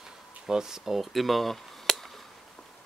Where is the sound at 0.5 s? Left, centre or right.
Centre.